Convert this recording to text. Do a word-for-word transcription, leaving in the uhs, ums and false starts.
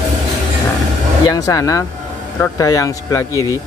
Nah, yang sana roda yang sebelah kiri.